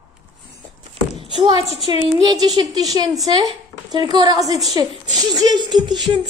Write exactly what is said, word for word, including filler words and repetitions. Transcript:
Słuchajcie, czyli nie dziesięć tysięcy, tylko razy trzy. trzydzieści tysięcy.